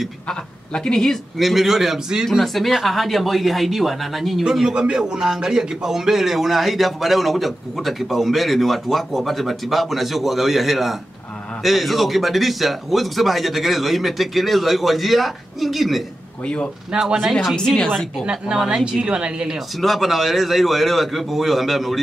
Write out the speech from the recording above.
Lakini hizi ni milioni 50. Tunasemea ahadi ambayo iliahidiwa na nyinyi wenyewe. Nimekwambia unaangalia kipaumbele, unaahidi afu baadaye unakuja kukuta kipaumbele ni watu wako wapate matibabu na sio kuwagawia hela. Sasa ukibadilisha huwezi kusema haijatekelezwa, imetekelezwa iko kwa njia nyingine. Kwa hiyo na wananchi hili wanalielewa. Si ndio hapa nawaeleza ili waelewe, akiwepo huyo ambaye ameuliza.